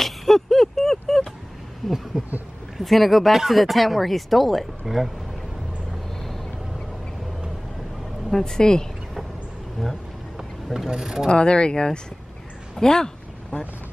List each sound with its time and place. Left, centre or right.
0.0 s a sound: centre
1.8 s speech: centre
8.3 s pulleys: centre
10.3 s vehicle: centre
11.2 s pulleys: centre
12.7 s a sound: centre